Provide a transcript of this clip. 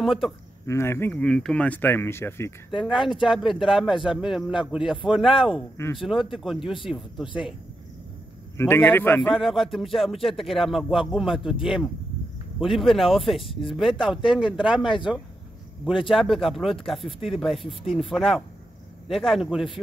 Motoka. I think in 2 months' time ishafika. Tengani chabe ndalama zamene mnagulira. For now, it's not conducive to say. Ntenge refund. Mafana kwati muchetekera magwaguma tudiemo. Ulipe na office. It's better utenge ndalama izo, gule chabe ka plot ka 15 by 15 for now. Lekani gule.